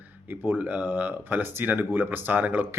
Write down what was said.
ഇപ്പോൾ ഫലസ്തീൻ അനുകൂല പ്രസ്ഥാനങ്ങളൊക്കെ.